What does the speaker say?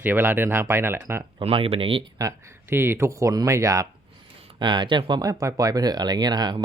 สียเวลาเดินทางไปนั่นแหละนะส่วนมากจะเป็นอย่างนี้นะที่ทุกคนไม่อยาก แจ้งความเอ้ยปล่อยไปเถอะอะไรเงี้ยนะฮะ